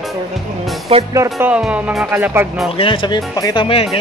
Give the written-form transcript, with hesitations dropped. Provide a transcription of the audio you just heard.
Fourth floor to, mga kalapag, no? Okay na, sabi, pakita mo yan.